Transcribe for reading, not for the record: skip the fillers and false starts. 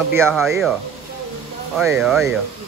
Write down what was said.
Biyahe, ó. Olha, olha.